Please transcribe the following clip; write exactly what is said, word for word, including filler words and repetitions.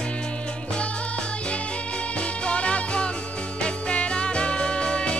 Mi corazón esperará.